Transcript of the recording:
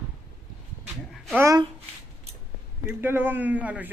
Ah! Yung dalawang ano siya.